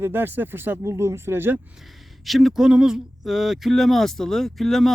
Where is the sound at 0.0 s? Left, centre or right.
Right.